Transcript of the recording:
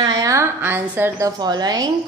आया? Answer the following.